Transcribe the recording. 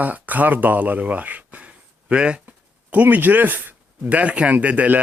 Kar dağları var. Ve Kumicref derken dedeler.